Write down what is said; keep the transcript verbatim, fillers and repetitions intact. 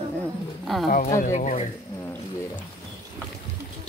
हाँ, वो है, वो है। हाँ, ये रहा।